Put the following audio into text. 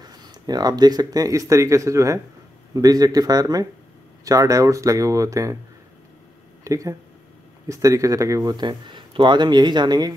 आप देख सकते हैं इस तरीके से जो है ब्रिज रेक्टिफायर में 4 डायोड्स लगे हुए होते हैं, ठीक है, इस तरीके से लगे हुए होते हैं। तो आज हम यही जानेंगे।